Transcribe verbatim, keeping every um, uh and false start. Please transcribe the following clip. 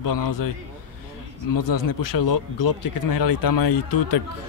Naozaj moc nás nepúšťali k lopte, keď sme hrali tam aj tu, tak.